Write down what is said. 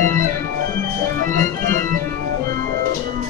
(no speech)